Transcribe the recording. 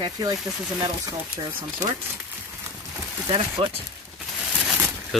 I feel like this is a metal sculpture of some sort. Is that a foot?